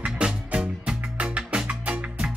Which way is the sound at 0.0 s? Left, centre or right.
Centre.